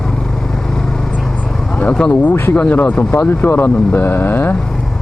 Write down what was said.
약간 오후 시간이라 좀 빠질 줄 알았는데.